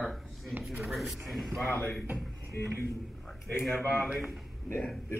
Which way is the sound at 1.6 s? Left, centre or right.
Left.